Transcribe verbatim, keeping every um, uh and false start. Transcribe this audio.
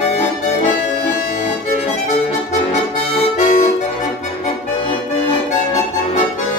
(no speech)